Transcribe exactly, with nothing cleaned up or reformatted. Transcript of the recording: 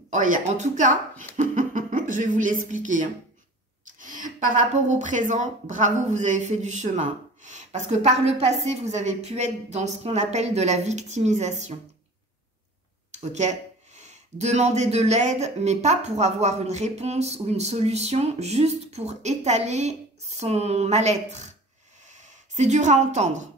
Oh, y a, en tout cas, je vais vous l'expliquer. Hein. Par rapport au présent, bravo, vous avez fait du chemin. Parce que par le passé, vous avez pu être dans ce qu'on appelle de la victimisation. Ok ? Demander de l'aide, mais pas pour avoir une réponse ou une solution, juste pour étaler son mal-être. C'est dur à entendre.